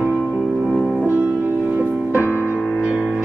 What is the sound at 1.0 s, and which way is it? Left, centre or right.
Music, right.